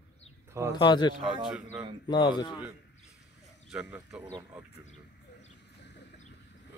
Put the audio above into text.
Tacir. Tacirlə Nazir. Nazirin cənnətdə olan ad gününün.